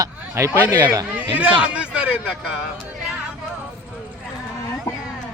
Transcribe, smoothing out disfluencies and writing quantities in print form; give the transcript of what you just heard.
అయిపోయింది కదా, ఎన్నిసార్లు? అందిస్తారు ఏందక్క?